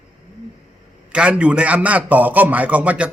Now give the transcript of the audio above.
การอยู่ในอำนาจต่อก็หมายความว่าจะ